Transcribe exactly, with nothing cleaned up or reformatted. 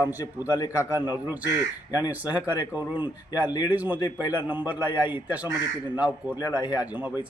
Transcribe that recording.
आमचे पुदाले काका नळदुर्गचे यांनी सहकार्य करून या लेडीजमध्ये पहिल्या नंबरला या इतिहासामध्ये त्यांनी नाव कोरलेलं आहे. या झिमाबाई.